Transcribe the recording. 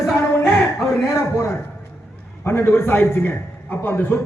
ஆன உடனே அவர் நேரா போறார். 12 வருஷம் ஆயிடுச்சுங்க. அப்ப அந்த சொத்து.